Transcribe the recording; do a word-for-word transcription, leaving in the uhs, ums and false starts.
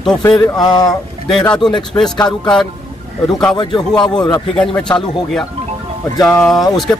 तो फिर देहरादून एक्सप्रेस का रुका रुकावट जो हुआ वो रफ़ीगंज में चालू हो गया। उसके।